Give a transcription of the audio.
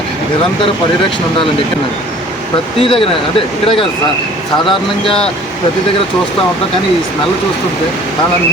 నిరంతర పర్యవేక్షణ ఉండాలండి. ఇక్కడ ప్రతి దగ్గర, అంటే ఇక్కడే కాదు, సాధారణంగా ప్రతి దగ్గర చూస్తూ ఉంటాం. కానీ ఈ స్మెల్ చూస్తుంటే చాలా.